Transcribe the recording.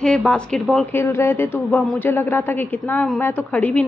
थे, बास्केटबॉल खेल रहे थे, तो वह मुझे लग रहा था कि कितना मैं तो खड़ी भी।